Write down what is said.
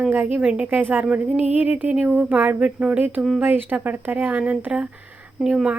ಹಾಗಾಗಿ ಬೆಂಡೆಕಾಯಿ ಸಾರು ಮಾಡಿದ್ದೀನಿ. ಈ ರೀತಿ ನೀವು ಮಾಡಿಬಿಟ್ಟು ನೋಡಿ, ತುಂಬ ಇಷ್ಟಪಡ್ತಾರೆ. ಆನಂತರ ನೀವು.